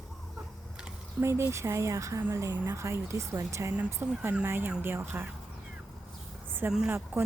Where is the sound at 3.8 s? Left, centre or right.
Right.